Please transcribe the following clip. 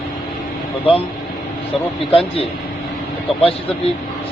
प्रथम सर्व पिकांचे, कपाशीचं पीक.